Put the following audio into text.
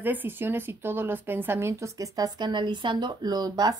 Decisiones y todos los pensamientos que estás canalizando los vas